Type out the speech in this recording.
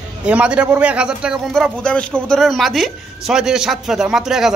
এই মাদিটা পড়বে 1000 টাকা বন্ধুরা। বুদাপেস্ট কবুতরের মাদি, 6 থেকে 7 ফেদার, মাত্র 1000।